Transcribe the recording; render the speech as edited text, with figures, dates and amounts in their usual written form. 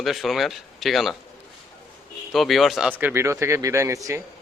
আমাদের শোরুমের ঠিকানা। তো ভিউয়ার্স, আজকের ভিডিও থেকে বিদায় নিচ্ছি।